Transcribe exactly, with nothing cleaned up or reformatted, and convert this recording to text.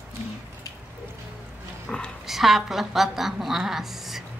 শাপলা পাতা মাছ।